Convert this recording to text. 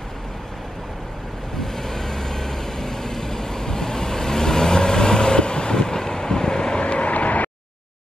(no speech)